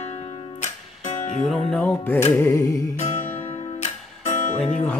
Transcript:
You don't know, babe, when you